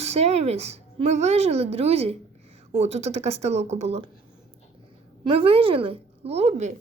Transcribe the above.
Сервіс. Ми вижили, друзі. О, тут така столовка була. Ми вижили. Лобі.